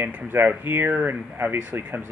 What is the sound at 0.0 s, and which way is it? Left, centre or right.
Speech, right.